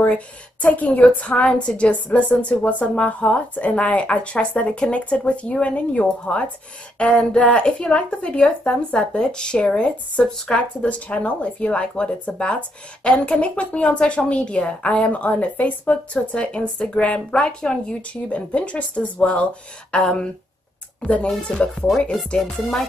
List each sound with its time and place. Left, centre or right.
0.0 s a woman's voice: left; by 10.5 s centre
10.5 s a woman's voice: left
21.3 s speech: centre
22.4 s music: centre